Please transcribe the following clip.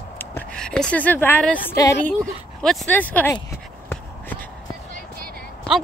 This is about as steady. What's this way? I'm